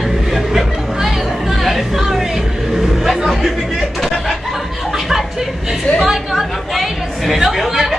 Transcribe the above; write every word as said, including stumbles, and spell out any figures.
I am so sorry. That's all you can get. I had to. I got the stage. And they spilled it?